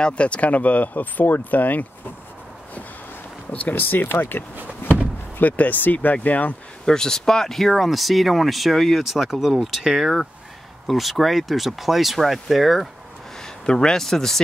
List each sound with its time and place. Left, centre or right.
0.0 s speech: left
3.5 s speech: left
5.4 s speech: left
6.9 s speech: centre
13.4 s speech: centre